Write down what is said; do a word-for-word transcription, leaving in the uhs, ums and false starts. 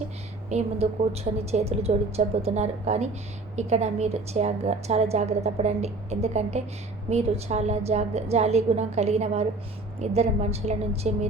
మీ ముందు కూర్చొని చేతులు జోడించబోతున్నారు. కానీ ఇక్కడ మీరు చాలా జాగ్రత్త పడండి. ఎందుకంటే మీరు చాలా జాగ జాలి గుణం కలిగిన వారు. ఇద్దరు మనుషుల నుంచి మీరు.